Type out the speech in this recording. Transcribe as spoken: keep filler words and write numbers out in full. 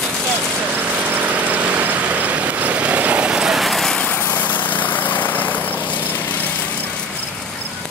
(no speech)